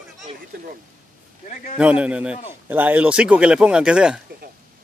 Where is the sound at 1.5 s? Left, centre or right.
Left.